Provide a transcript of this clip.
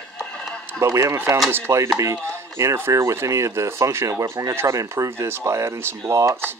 But we haven't found this play to be interfere with any of the function of the weapon. We're going to try to improve this by adding some blocks.